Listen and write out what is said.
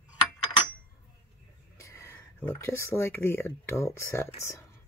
Look just like the adult sets.